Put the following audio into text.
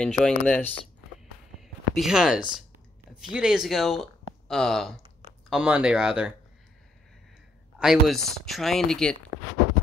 Enjoying this because a few days ago, on Monday rather, I was trying to get